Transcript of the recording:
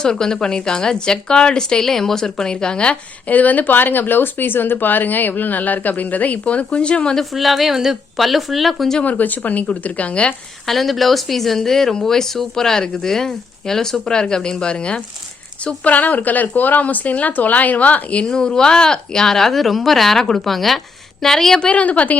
Work வந்து பண்ணியிருக்காங்க. Jacquard ஸ்டைலில் எம்போஸ் ஒர்க் பண்ணியிருக்காங்க. இது வந்து பாருங்க, ப்ளவுஸ் பீஸ் வந்து பாருங்க எவ்வளோ நல்லா இருக்கு அப்படின்றத. இப்போ வந்து குஞ்சம் வந்து ஃபுல்லாகவே வந்து பல்லு ஃபுல்லாக குஞ்சம் ஒர்க் வச்சு பண்ணி கொடுத்துருக்காங்க. அதில் வந்து ப்ளவுஸ் பீஸ் வந்து ரொம்பவே சூப்பராக இருக்குது. எவ்வளோ சூப்பராக இருக்குது அப்படின்னு பாருங்க. சூப்பரான ஒரு கலர். கோரா முஸ்லீன்லாம் 900 ரூவா, 800 ரூவா யாராவது ரொம்ப ரேராக கொடுப்பாங்க. நிறைய பேர் வந்து பார்த்தீங்கன்னா.